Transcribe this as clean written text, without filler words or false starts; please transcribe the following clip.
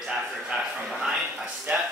After attack from behind, I step.